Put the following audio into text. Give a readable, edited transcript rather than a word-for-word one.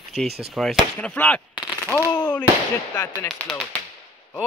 Jesus Christ, it's gonna fly! Holy shit, that's an explosion.